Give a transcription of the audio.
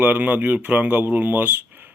diyor pranga vurulmaz.